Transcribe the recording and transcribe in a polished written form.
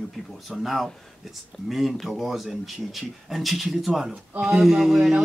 People. So now it's me, Ntokozo, and Chichi Letsoalo. Oh, my word.